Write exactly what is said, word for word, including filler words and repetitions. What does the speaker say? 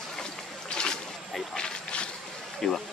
Hay chưa?